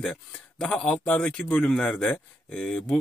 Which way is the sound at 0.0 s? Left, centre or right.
Centre.